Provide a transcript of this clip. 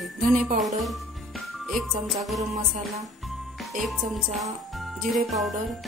धने पावडर, 1 चमचा गरम मसाला, 1 चमचा जिरे पावडर.